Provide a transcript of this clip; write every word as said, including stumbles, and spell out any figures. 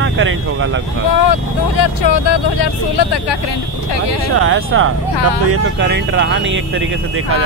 Current होगा लगभग? बहुत, दो हज़ार चौदह दो हज़ार सोलह तक का करंट पूछा गया है। अच्छा ऐसा? हाँ। तब तो ये तो करंट रहा नहीं एक तरीके से देखा।